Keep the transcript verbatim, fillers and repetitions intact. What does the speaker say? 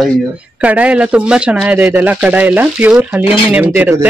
ಕಡಾಯಿ ಎಲ್ಲ ತುಂಬಾ ಚೆನ್ನಾಗಿದೆ. ಇದೆಲ್ಲ ಕಡಾಯಿ ಎಲ್ಲ ಪ್ಯೂರ್ ಅಲ್ಯೂಮಿನಿಯಂ ಇರುತ್ತೆ.